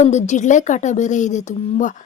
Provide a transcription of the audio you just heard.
ಒಂದು ಜಿರಳೆ ಕಾಟ ಬೇರೆ ಇದೆ ತುಂಬ.